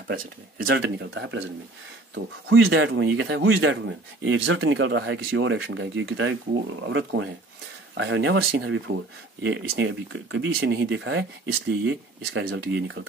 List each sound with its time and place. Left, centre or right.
0.7 s speech: right